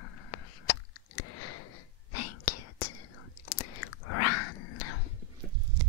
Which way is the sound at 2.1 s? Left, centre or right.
Left.